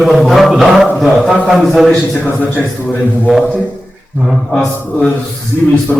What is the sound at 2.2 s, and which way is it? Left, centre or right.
Speech, left.